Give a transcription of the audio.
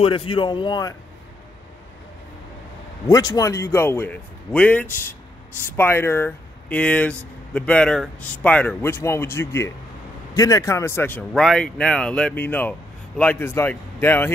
It if you don't want. Which one do you go with? Which Spyder is the better Spyder? Which one would you get? Get in that comment section right now and let me know. Like this, like down here.